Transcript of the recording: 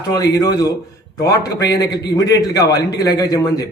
రాష్ట్రంలో ఈరోజు టోటల్ ప్రయాణికులకి ఇమీడియట్గా వాళ్ళ ఇంటికి లగేజ్ ఇమ్మని చెప్పి.